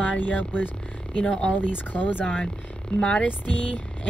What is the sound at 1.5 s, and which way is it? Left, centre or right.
Speech, left.